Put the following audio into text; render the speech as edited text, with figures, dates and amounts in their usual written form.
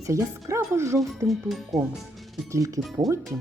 Яскраво жовтим пилком і тільки потім.